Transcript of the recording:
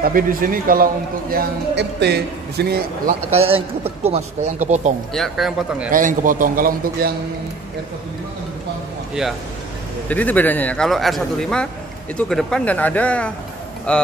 Tapi di sini kalau untuk yang MT di sini kayak yang ketekuk, Mas, kayak yang kepotong. Ya, kayak yang potong ya. Kayak yang kepotong. Kalau untuk yang R15 kan di depan semua. Iya. Jadi itu bedanya ya. Kalau R15 itu ke depan dan ada.